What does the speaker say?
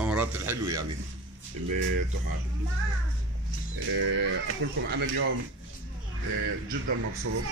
المغامرات الحلوة يعني اللي تحاك. أقول لكم أنا اليوم جدا مبسوط.